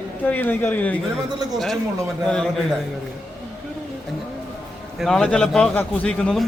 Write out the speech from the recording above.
എനിക്കറിയില്ല, എനിക്കറിയില്ല, എനിക്കറിയില്ല. ഇവന് മാത്രമല്ല കോസ്റ്റ്യൂം ഉള്ളൂ മറ്റേ അറബിയുടെ. നാളെ ചിലപ്പോ കക്കൂസ് ഇരിക്കുന്നതും.